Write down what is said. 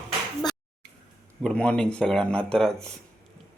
Good morning सगळ्यांना. तर आज